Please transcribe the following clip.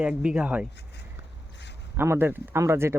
এক বিঘা হয়। আমরা যেটা।